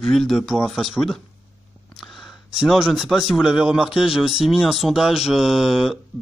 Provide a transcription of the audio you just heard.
Build pour un fast-food. Sinon, je ne sais pas si vous l'avez remarqué, j'ai aussi mis un sondage.